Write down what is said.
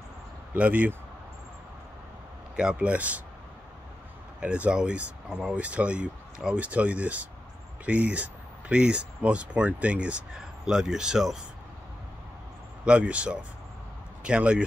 Love you. God bless. And as always, I'm always telling you, I always tell you this. Please, please, most important thing is love yourself. Love yourself. You can't love yourself.